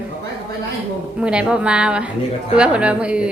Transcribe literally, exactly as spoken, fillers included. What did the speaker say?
มือใดบ่มาวะ อันนี้ก็ ตัวเพิ่นว่ามืออื่น.